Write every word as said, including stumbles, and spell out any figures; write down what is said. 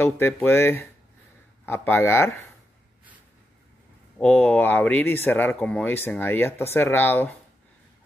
Usted puede apagar o abrir y cerrar, como dicen. Ahí ya está cerrado.